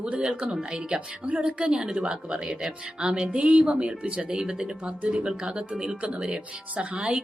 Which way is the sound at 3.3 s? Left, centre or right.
Right.